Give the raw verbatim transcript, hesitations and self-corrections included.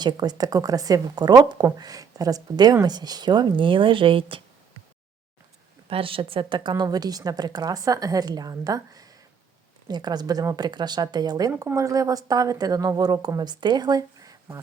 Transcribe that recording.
Ось таку красиву коробку. Зараз подивимося, що в ній лежить. Перше, це така новорічна прикраса, гірлянда. Якраз будемо прикрашати ялинку, можливо, ставити. До Нового року ми встигли.